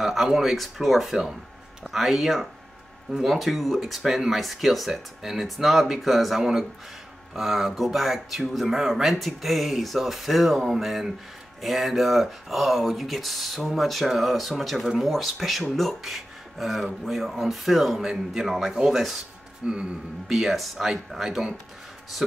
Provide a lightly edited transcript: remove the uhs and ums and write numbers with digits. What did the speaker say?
I want to explore film. I want to expand my skill set, and it's not because I want to go back to the romantic days of film and oh, you get so much of a more special look on film, and you know, like all this BS. I don't.